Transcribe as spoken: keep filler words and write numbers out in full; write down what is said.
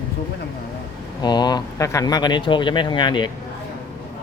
โช้คไม่ทำงานแล้ว อ๋อ ถ้าขันมากกว่านี้โช้คจะไม่ทำงานอีก